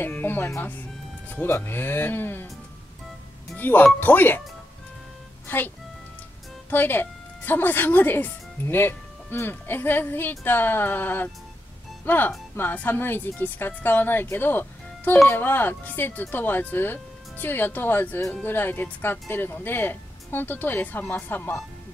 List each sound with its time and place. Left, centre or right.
0.0 s speech: left
3.5 s speech: left
5.5 s speech: left
6.7 s speech: left